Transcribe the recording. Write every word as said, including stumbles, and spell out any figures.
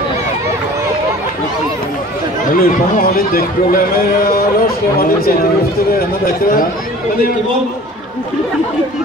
Jeg lurer på om du har litt dekkproblemer, Lars. Det var litt lite luft i det ene dekket der. Men i hvert fall.